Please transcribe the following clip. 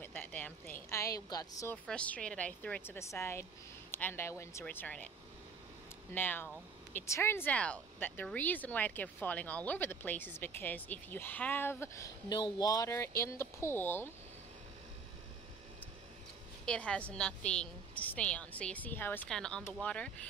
With that damn thing. I got so frustrated, I threw it to the side and I went to return it. Now, it turns out that the reason why it kept falling all over the place is because if you have no water in the pool, it has nothing to stay on. So you see how it's kind of on the water?